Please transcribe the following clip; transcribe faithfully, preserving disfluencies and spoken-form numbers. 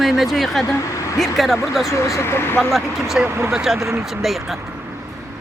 Mece yıkadım. Bir kere burada su ısıttım. Vallahi kimse yok burada, çadırın içinde yıkadım.